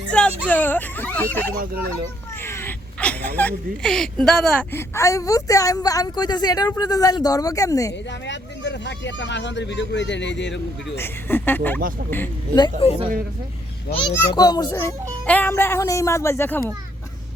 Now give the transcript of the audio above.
আশ্চর্য। দাদা, আমি বুঝতে আমি কইতেছি এটার উপরে তো যাইলে ধরবো কেমনে? এই যে আমি একদিন ধরে থাকি, একটা মাছ আমাদের ভিডিও করে দেন, এই যে এরকম ভিডিও। কম উঠছে। এ আমরা এখন এই মাছ ভাজা খামো।